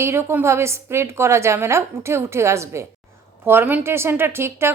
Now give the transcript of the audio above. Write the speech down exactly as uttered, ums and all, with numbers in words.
এইরকমভাবে স্প্রেড করা যাবে না, উঠে উঠে আসবে। ফার্মেন্টেশনটা ঠিকঠাক।